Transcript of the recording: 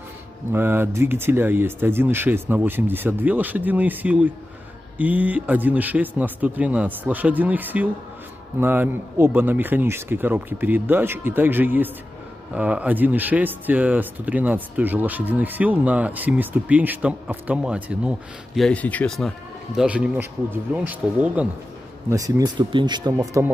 Двигателя есть 1.6 на 82 лошадиные силы и 1.6 на 113 лошадиных сил. Оба на механической коробке передач. И также есть 1.6 113 той же лошадиных сил на семиступенчатом автомате. Ну, я, если честно, даже немножко удивлен, что Логан на семиступенчатом автомате.